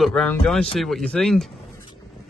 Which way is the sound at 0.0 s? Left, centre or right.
Centre.